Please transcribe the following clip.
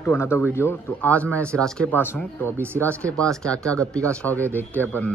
To another video. तो आज मैं सिराज के पास हूँ। तो अभी सिराज के पास क्या क्या गप्पी का स्टॉक है देख के अपन।